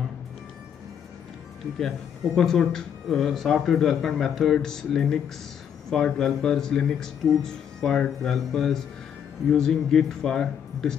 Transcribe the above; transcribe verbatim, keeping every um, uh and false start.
ठीक है। Open source software development methods, Linux for developers, Linux tools for developers, using Git for.